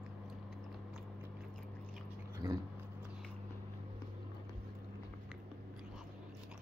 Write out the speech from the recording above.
ขนม